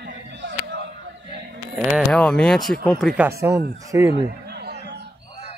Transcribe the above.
É realmente complicação feia ali.